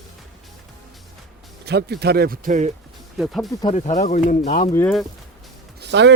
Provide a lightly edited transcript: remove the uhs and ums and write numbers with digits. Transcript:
산비탈에 자라고 있는 나무에 쌓여.